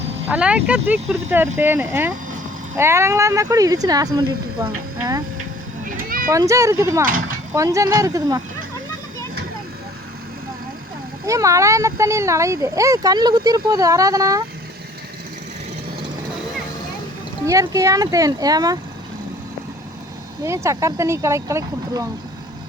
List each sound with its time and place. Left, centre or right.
0.3 s speech: centre
5.8 s cat: right
6.3 s speech: centre
7.0 s speech: right
7.5 s speech: centre
11.3 s speech: centre
17.4 s speech: centre
20.4 s speech: centre